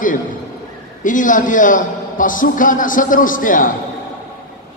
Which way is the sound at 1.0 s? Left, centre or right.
Left.